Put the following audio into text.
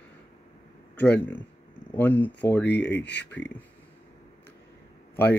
Drednaw, 140 HP. 5